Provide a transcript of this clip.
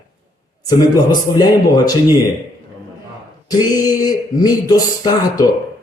Це ми благословляємо Бога чи ні? Ти мій достаток.